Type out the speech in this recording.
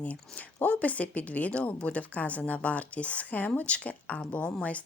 В описі під відео буде вказана вартість схемочки або майстер.